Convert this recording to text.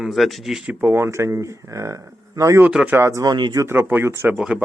Ze 30 połączeń. No jutro trzeba dzwonić, jutro, pojutrze, bo chyba.